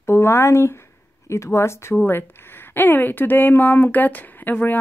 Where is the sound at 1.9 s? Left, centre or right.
Left.